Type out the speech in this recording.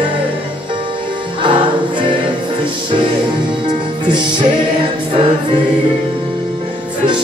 Allt är för sent, för sent för vi. För.